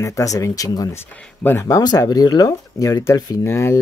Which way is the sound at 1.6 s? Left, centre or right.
Left.